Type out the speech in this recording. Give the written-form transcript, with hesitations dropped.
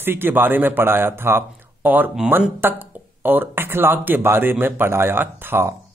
के बारे में पढ़ाया था और मंतिक और अखलाक के बारे में पढ़ाया था।